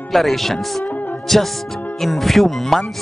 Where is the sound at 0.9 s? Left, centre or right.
Left.